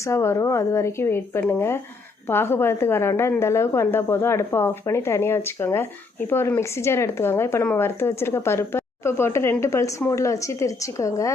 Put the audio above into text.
வரும், அது வரைக்கும் வெயிட் பண்ணுங்கள். பாகுபதத்துக்கு வர வேண்டாம், இந்த அளவுக்கு வந்தால் போதும். அடுப்பை ஆஃப் பண்ணி தனியாக வச்சுக்கோங்க. இப்போ ஒரு மிக்ஸி ஜார் எடுத்துக்கோங்க. இப்போ நம்ம வறுத்து வச்சுருக்க பருப்பை இப்போ போட்டு 2 பல்ஸ் மூடில் வச்சு திரிச்சிக்கோங்க.